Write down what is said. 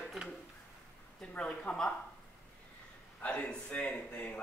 It didn't really come up? I didn't say anything.